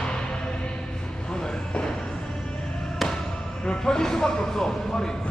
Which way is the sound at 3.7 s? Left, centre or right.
Centre.